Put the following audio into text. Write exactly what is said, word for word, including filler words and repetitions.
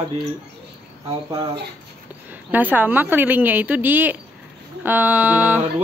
Di Alfa. Nah, Salma kelilingnya itu di uh,